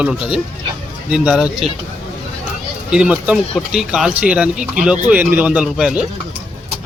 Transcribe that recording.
ఉంటుంది. దీని ధర వచ్చి ఇది మొత్తం కొట్టి కాల్చేయడానికి కిలోకు 800 రూపాయలు.